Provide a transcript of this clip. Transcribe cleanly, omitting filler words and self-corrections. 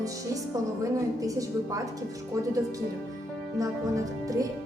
6,5 тисяч випадків шкоди довкіллю на понад 3